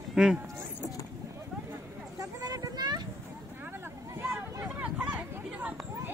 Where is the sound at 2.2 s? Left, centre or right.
Right.